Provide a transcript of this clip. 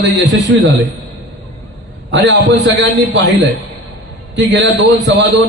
यशस्वी झाले. आणि आपण सगळ्यांनी पाहिलंय की गेल्या 2-2.25.